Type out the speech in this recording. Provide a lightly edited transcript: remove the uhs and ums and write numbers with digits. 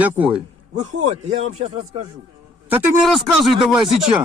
Якої? Виходьте, я вам сейчас расскажу. Та ти мені розказуй давай сейчас.